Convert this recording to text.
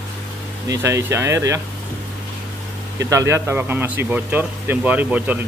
Ini saya isi air ya. Kita lihat apakah masih bocor. Tempo hari bocor di